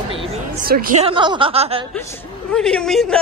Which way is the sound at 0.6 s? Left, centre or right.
Right.